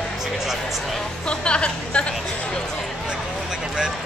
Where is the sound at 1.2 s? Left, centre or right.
Left.